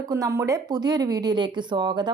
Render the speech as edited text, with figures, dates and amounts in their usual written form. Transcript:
നമ്മുടെ പുതിയൊരു വീഡിയോയിലേക്ക് സ്വാഗതം.